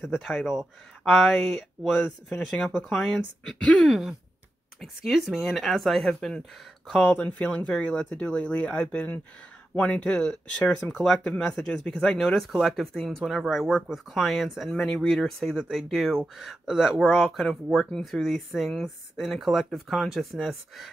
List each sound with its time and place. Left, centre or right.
0.0 s speech: centre
7.2 s speech: centre
11.0 s speech: centre